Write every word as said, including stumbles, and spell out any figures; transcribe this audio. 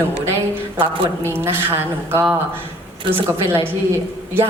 หนูได้รับบทมิงนะคะ หนูก็ รู้สึกว่าเป็นอะไรที่ยาก